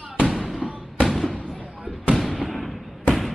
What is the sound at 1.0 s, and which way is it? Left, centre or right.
Fireworks, centre.